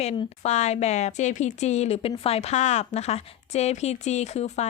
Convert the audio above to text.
เป็นไฟล์แบบ JPG หรือเป็นไฟล์ภาพนะคะ JPG คือไฟ